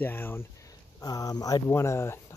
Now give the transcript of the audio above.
Down. I'd want to.